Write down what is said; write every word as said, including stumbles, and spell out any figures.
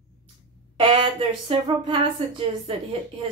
And there's several passages that his